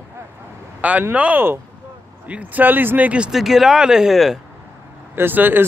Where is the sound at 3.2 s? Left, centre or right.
Centre.